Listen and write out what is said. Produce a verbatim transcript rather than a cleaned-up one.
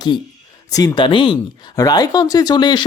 কি? চিন্তা নেই, রায়গঞ্জে চলে এসে।